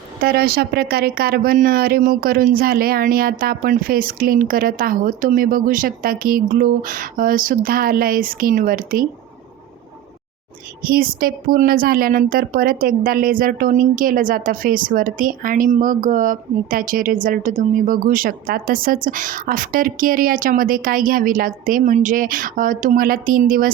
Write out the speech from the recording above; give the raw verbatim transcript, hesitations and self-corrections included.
तर अशा प्रकारे कार्बन रिमूव्ह करून झाले आणि आता आपण फेस क्लीन करत आहोत. तुम्ही बघू शकता की ग्लो सुद्धा आला आहे स्किनवरती. ही स्टेप पूर्ण झाल्यानंतर परत एकदा लेझर टोनिंग केलं जातं फेसवरती आणि मग त्याचे रिझल्ट तुम्ही बघू शकता. तसंच आफ्टर केअर याच्यामध्ये काय घ्यावी लागते, म्हणजे तुम्हाला तीन दिवस.